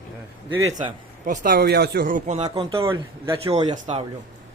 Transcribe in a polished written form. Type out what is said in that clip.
Дивіться, поставив я оцю групу на контроль. Для чого я ставлю?